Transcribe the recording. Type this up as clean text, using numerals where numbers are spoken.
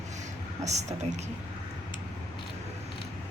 मस्तपैकी.